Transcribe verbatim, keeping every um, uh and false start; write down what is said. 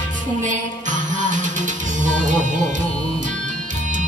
품에 안고.